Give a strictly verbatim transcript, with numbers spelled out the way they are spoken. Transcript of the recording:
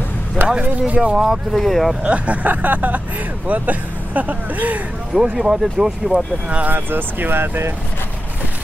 जहाँ ये नहीं गया वहाँ आप चले गए यार। वो तो जोश की बात है, जोश की बात है। हाँ, जोश की बात है।